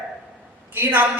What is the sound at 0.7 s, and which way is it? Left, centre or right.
Speech, right.